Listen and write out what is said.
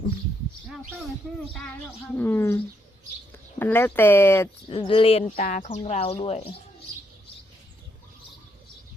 เราต้องพึ่งตาเรา มันแล้วแต่เรียนตาของเราด้วย